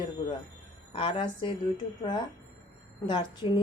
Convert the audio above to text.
গুঁড়া, আর আছে 2 টুকরা দারচিনি।